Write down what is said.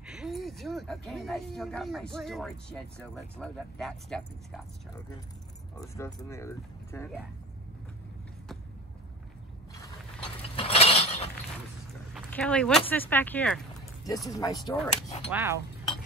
What are you doing? Okay, and I still got my storage shed, so let's load up that stuff in Scott's truck. Okay. All the stuff in the other tent? Yeah. Kelly, what's this back here? This is my storage. Wow.